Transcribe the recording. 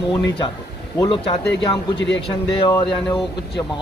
वो नहीं चाहते। वो लोग चाहते हैं कि हम कुछ रिएक्शन दें और यानी वो कुछ।